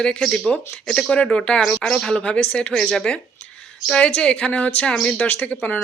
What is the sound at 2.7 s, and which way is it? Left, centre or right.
Speech, centre.